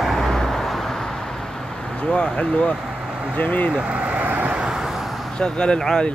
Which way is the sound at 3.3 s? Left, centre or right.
Left.